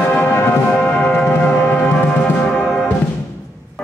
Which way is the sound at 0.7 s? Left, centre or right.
Left.